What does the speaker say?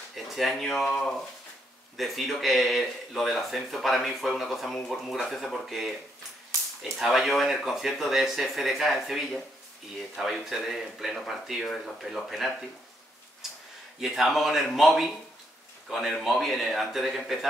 Este año deciros que lo del ascenso para mí fue una cosa muy, muy graciosa porque estaba yo en el concierto de SFDK en Sevilla y estabais ustedes en pleno partido en los penaltis y estábamos con el móvil antes de que empezara.